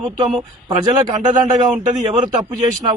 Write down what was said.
ప్రభుత్వము ప్రజలకు అండదండగా ఉంటది. ఎవరు తప్పు చేసినా.